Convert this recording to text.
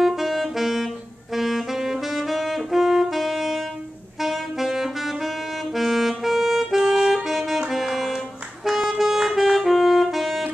(no speech)